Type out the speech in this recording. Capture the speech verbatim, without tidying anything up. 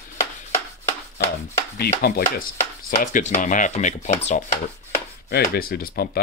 um, be pumped like this. So that's good to know. I might have to make a pump stop for it. Yeah, you basically just pump that.